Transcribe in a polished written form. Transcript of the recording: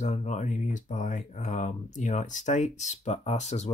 Not only used by the United States, but us as well.